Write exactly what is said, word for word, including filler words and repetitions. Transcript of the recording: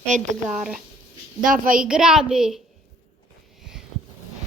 Edgar. Dawaj, gramy.